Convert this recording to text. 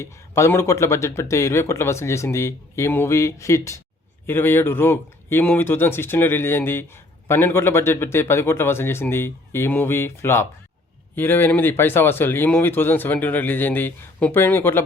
13 కోట్ల బడ్జెట్ పెడితే 20 కోట్ల వసూలు చేసింది. ఈ movie hit. 27 rogue. ఈ మూవీ 2016లో రిలీజ్ అయింది. 12 కోట్ల బడ్జెట్ పెడితే 10 కోట్ల వసూలు చేసింది. ఈ మూవీ ఫ్లాప్. 28 పైసా వసూల్. ఈ మూవీ 2017లో రిలీజ్ అయింది. 38 కోట్ల.